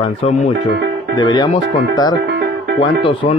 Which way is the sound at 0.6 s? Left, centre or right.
Right.